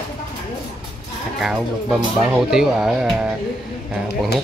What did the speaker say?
Cạo bơm bán hủ tiếu ở quận Nhất.